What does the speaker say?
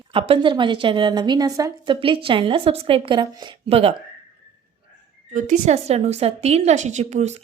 आपण जर माझ्या चॅनलला नवीन असाल तर प्लीज चॅनलला सबस्क्राईब करा. बघा, ज्योतिषशास्त्रानुसार तीन राशीचे पुरुष.